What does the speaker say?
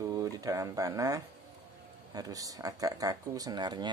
Di dalam tanah harus agak kaku senarnya.